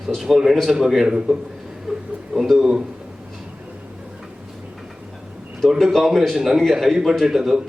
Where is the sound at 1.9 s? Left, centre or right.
Centre.